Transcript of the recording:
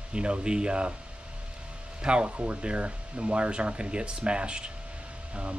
You know, the power cord there, the wires aren't going to get smashed.